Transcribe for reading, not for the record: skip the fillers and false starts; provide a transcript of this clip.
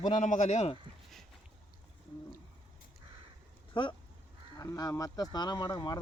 ನನ್ನ ಮಗಲಿ ಅವನು. ಥು, ಅನ್ನ ಮತ್ತೆ ಸ್ನಾನ ಮಾಡಕ್.